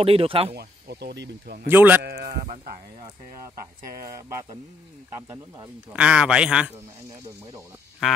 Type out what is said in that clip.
Đi được không? Đúng rồi, ô tô đi bình thường. Du lịch. Xe bán tải, xe tải xe 3 tấn, 8 tấn vẫn là bình thường. À vậy hả? Đường này anh đường mới đổ lại. À.